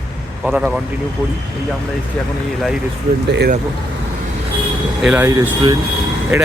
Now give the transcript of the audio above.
কথাটা কন্টিনিউ করি। এই যে আমরা এসেছি এখন এই এলাই রেস্টুরেন্টে, এ দেখো এলাই রেস্টুরেন্ট। এটা।